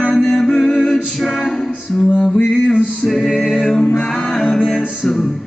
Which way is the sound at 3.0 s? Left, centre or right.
Centre.